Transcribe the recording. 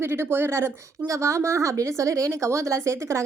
விட்டுட்டு போயிடுறாரு. இங்க வாமா அப்படின்னு சொல்லி ரேணுகாவும் அதெல்லாம் சேர்த்துக்கிறாங்க.